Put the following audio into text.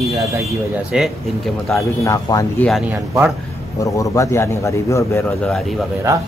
ज़्यादा की वजह से इनके मुताबिक नाख्वानदगी यानी अनपढ़ और गुर्बत यानी गरीबी और बेरोज़गारी वगैरह।